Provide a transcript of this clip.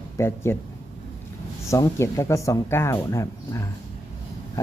87 27 แล้วก็ 29 นะครับ